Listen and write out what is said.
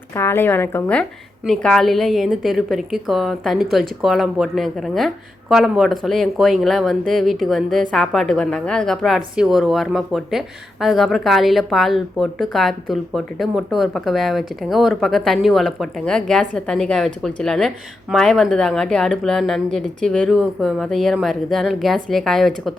காலை வணக்கங்க. இன்னைக்கு காலையில் எழுந்து தெரு பெருக்கி தண்ணி தெளித்து கோலம் போட்டுன்னு இருக்கிறேங்க. கோலம் போட சொல்ல என் கோயிங்கெல்லாம் வந்து வீட்டுக்கு வந்து சாப்பாட்டுக்கு வந்தாங்க. அதுக்கப்புறம் அரிசி ஒரு ஓரமாக போட்டு, அதுக்கப்புறம் காலையில் பால் போட்டு காப்பி தூள் போட்டுட்டு முட்டை ஒரு பக்கம் வேக வச்சுட்டேங்க. ஒரு பக்கம் தண்ணி ஓலை போட்டேங்க. கேஸில் தண்ணி காய வச்சு குளிச்சிடலான்னு மழை வந்ததாங்காட்டி அடுப்புலாம் நனைஞ்சிடுச்சு. வெறும் மொத்தம் ஈரமாக இருக்குது. அதனால் கேஸ்லேயே காய வச்சு.